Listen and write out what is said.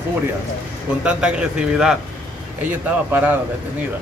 Furia, con tanta agresividad. Ella estaba parada, detenida.